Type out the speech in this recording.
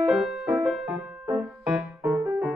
(no speech)